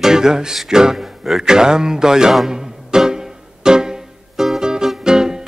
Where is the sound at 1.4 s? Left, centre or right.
Centre.